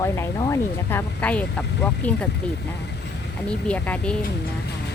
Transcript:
อยไหนเนาะนี่นะคะใกล้กับ Walking Street นะคะอันนี้ Beer Garden นะคะ